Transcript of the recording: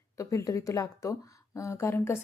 तो फिल्टर इथं लागतो. कारण कसं.